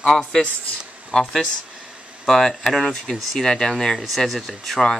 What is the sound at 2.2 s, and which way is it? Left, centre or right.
Speech, centre.